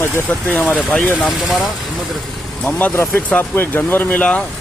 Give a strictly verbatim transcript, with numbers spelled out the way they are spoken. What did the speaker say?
देख सकते हैं हमारे भाई है, नाम तुम्हारा? मोहम्मद रफीक। मोहम्मद रफीक साहब को एक जानवर मिला।